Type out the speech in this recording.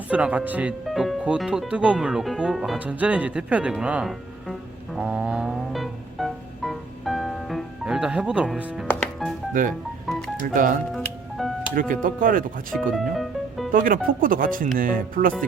소스랑 같이 넣고 뜨거운 물 넣고, 아, 전자레인지에 데펴야 되구나. 아, 네, 일단 해보도록 하겠습니다. 네, 일단 이렇게 떡가래도 같이 있거든요. 떡이랑 포크도 같이 있네. 플라스틱.